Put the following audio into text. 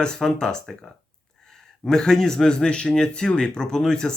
Фантастика. Механізми знищення цілей пропонуються.